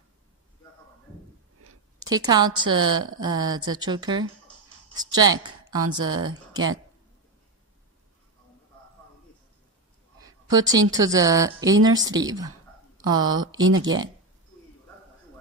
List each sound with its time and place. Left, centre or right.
2.0 s a woman's voice: centre
10.2 s a woman's voice: centre
13.6 s speech: right